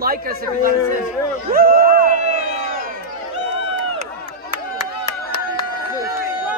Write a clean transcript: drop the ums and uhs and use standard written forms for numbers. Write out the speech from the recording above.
Like us if you let us in.